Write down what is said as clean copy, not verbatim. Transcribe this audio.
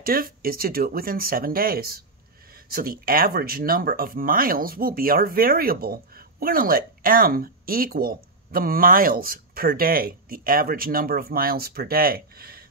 Is to do it within 7 days. So the average number of miles will be our variable. We're going to let M equal the miles per day, the average number of miles per day.